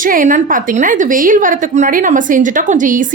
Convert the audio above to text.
என்னன்னு பார்த்தீங்கன்னா, இது வெயில் வரதுக்கு முன்னாடி நம்ம செஞ்சுட்டா கொஞ்சம் ஈஸி.